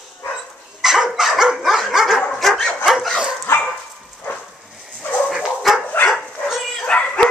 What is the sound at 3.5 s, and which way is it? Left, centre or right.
Dog, left.